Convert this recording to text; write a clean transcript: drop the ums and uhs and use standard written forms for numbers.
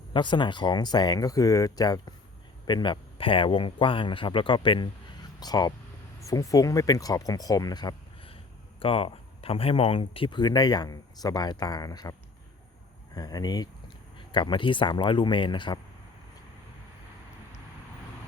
ลักษณะของแสงก็คือจะ เป็นแบบแผ่วงกว้างนะครับ แล้วก็เป็นขอบฟุ้งๆ ไม่เป็นขอบคมๆนะครับ ก็ทำให้มองที่พื้นได้อย่างสบายตานะครับ อันนี้ กลับมาที่ 300 ลูเมนนะครับ